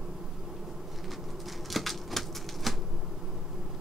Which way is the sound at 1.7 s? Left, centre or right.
Centre.